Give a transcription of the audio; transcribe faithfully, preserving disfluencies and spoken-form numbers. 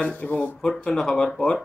এবং অভ্যর্থনা হওয়ার পর।